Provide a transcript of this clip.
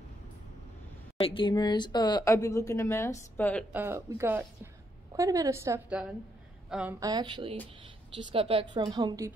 Alright, gamers, I be looking a mess, but we got quite a bit of stuff done. I actually just got back from Home Depot.